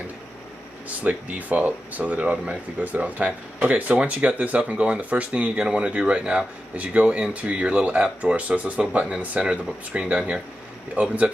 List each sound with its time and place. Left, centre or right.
0.8 s speech: right